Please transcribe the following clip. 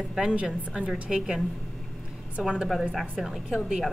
Vengeance undertaken. So one of the brothers accidentally killed the other.